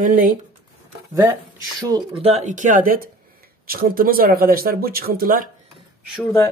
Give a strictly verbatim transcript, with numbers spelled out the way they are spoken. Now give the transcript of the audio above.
Önleyin. Ve şurada iki adet çıkıntımız var arkadaşlar. Bu çıkıntılar şurada.